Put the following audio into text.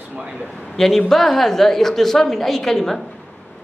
يعني با هذا اختصار من أي كلمة؟